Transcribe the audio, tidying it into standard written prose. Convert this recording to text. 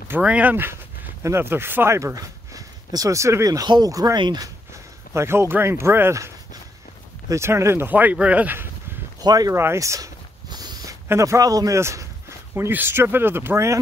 Bran and of their fiber. And so instead of being whole grain, like whole grain bread, they turn it into white bread, white rice. And the problem is, when you strip it of the bran,